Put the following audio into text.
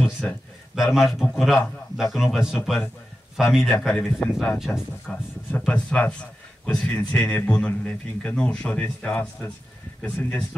Dar m-aș bucura, dacă nu vă supăr, familia care veți intra în această casă, să păstrați cu sfințenie bunurile, fiindcă nu ușor este astăzi, că sunt destul.